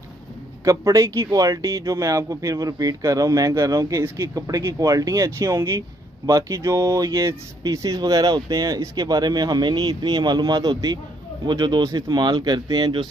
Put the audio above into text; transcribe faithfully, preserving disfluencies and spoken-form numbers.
कपड़े की क्वालिटी जो मैं आपको फिर वो रिपीट कर रहा हूँ, मैं कर रहा हूँ कि इसकी कपड़े की क्वालिटी अच्छी होंगी। बाकी जो ये पीसीस वगैरह होते हैं इसके बारे में हमें नहीं इतनी मालूमात होती, वो जो दोस्त इस्तेमाल करते हैं जो।